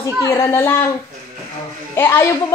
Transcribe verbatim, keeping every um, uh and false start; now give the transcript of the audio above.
Si Kira na lang. Eh, ayaw po.